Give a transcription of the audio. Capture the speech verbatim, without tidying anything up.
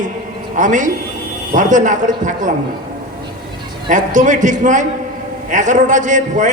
আমি ভারতের নাগরিক থাকলাম না, একদমই ঠিক নয়। এগারোটা যে পয়েন্ট।